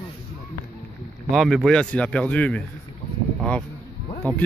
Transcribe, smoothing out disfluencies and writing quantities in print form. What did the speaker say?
Non, mais Boyas, il a perdu, mais pas grave. Tant pis.